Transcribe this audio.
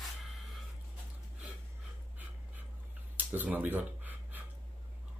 This is gonna be hot.